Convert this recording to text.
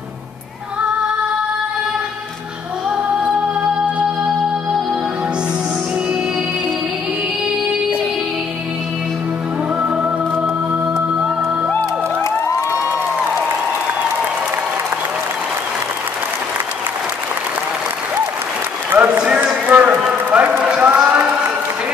Let's hear it for Michael Johns.